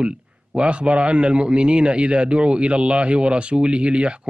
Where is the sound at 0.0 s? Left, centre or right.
Right.